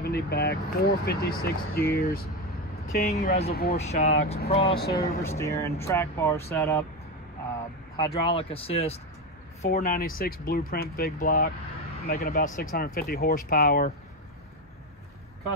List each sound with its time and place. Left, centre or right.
0.0 s speech: left
4.7 s speech: left
5.4 s speech: centre
8.3 s speech: centre